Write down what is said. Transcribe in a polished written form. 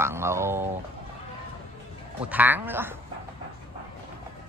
Khoảng một tháng nữa.